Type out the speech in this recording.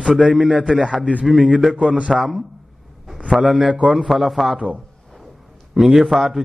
Suday mi nettali xadis bi mi ngi dëkkoon Saam, fa la nekkoon, fa la faatoo, mi ngi faatu.